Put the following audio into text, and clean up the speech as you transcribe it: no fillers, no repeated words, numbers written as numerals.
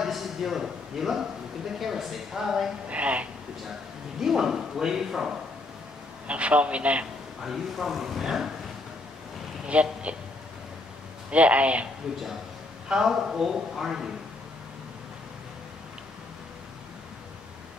This is Dylan. Dylan, look at the camera, say hi. Hi. Good job. Dylan, where are you from? I'm from Vietnam. Are you from Vietnam? Yes, I am. Good job. How old are you?